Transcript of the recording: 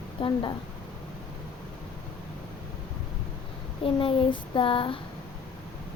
കണ്ട. പിന്നെ ഗൈസ് ദാ.